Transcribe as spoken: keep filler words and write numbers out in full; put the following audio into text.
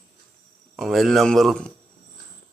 Mobile നമ്പറും.